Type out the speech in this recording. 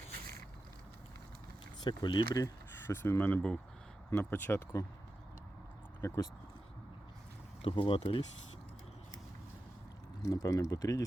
Це колібрі. Щось він в мене був на початку якось тугувато ріс. Напевне, ботрідіс.